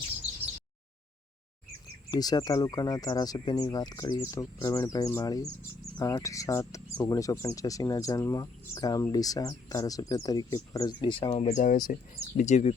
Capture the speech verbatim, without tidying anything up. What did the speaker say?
ડીસા તાલુકાના ધારાસભ્યની વાત કરીએ તો પ્રવીણભાઈ માળી, આઠ સાત ઓગણીસો પંચ્યાસીના જન્મ, ગામ ડીસા, ધારાસભ્ય તરીકે ફરજ ડીસામાં બજાવે છે. બીજેપી.